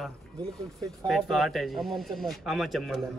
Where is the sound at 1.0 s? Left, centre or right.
Centre.